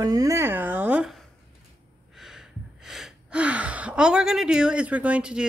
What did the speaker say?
Now, all we're going to do is we're going to do